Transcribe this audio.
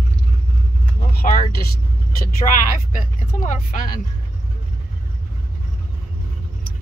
A little hard to drive, but it's a lot of fun.